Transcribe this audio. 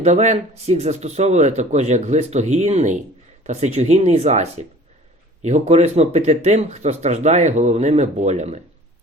Давен сік застосовували також як глистогінний та сечогінний засіб. Його корисно пити тим, хто страждає головними болями.